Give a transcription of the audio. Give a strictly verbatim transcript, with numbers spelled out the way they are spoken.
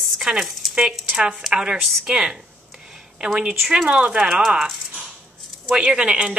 Kind of thick, tough outer skin. And when you trim all of that off, what you're gonna end